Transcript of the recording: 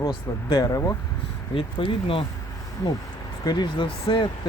Росле дерево. Відповідно, ну, скоріш за все,